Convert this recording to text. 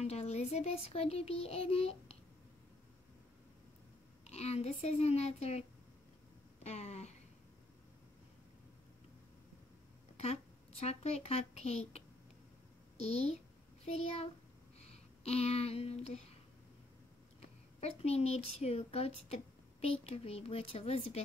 Elizabeth's going to be in it. And this is another chocolate cupcake E video. And first we need to go to the bakery, which Elizabeth.